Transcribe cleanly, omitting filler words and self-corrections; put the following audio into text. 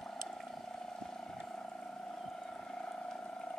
(no speech)